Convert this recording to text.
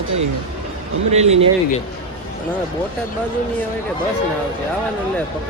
કઈ છે? અમરેલીની આવી ગઈ, પણ હવે બોટાદ બાજુની હવે કે બસ ના આવતી આવવાનું એટલે.